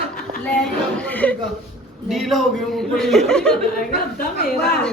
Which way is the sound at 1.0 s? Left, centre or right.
Centre.